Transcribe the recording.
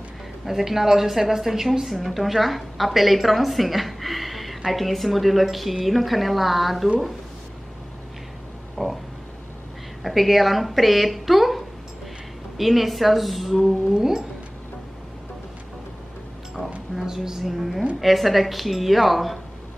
Mas aqui na loja sai bastante oncinha, então já apelei pra oncinha. Aí tem esse modelo aqui no canelado. Ó. Aí peguei ela no preto e nesse azul. Ó, um azulzinho. Essa daqui, ó.